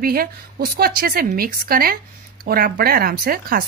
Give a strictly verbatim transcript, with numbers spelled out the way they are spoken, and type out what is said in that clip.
भी है उसको अच्छे से मिक्स करें और आप बड़े आराम से खा सकते।